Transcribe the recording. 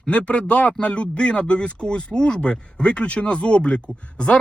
Непридатна людина до військової служби виключена з обліку. За